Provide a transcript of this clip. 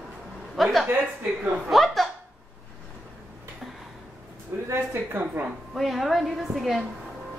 Where did that stick come from? What the? Where did that stick come from? Wait, how do I do this again?